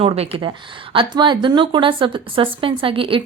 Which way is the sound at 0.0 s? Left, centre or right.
Right.